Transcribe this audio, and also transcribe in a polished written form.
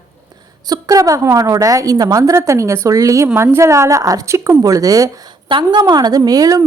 சுக்கிர பகவானோட இந்த மந்திரத்தை நீங்கள் சொல்லி மஞ்சளால் அர்ச்சிக்கும் பொழுது தங்கமானது மேலும்.